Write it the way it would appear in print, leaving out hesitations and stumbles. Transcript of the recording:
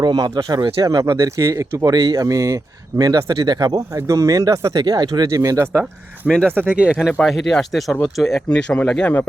মাদ্রাসা রয়েছে। আমি আপনাদেরকে একটু পরেই আমি মেন রাস্তাটি দেখাবো। একদম মেন রাস্তা থেকে, আইঠুরের যে মেন রাস্তা থেকে এখানে পায়ে হেঁটে আসতে সর্বোচ্চ 1 মিনিট সময় লাগে। আমি